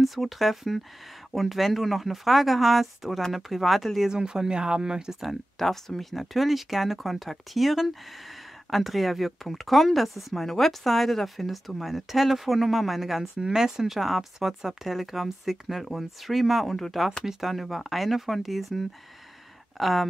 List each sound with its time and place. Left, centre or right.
0.0 s speech: centre
4.1 s speech: centre
5.2 s speech: centre
17.2 s speech: centre